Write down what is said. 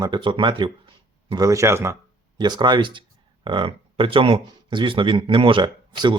На 500 метрів, величезна яскравість. При цьому, звісно, він не може в силу